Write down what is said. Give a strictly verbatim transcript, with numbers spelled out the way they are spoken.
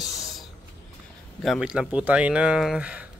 Gamit lang po tayo ng